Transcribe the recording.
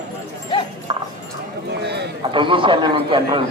అటు ఈశాన్యం నుంచి ఎంట్రన్స్.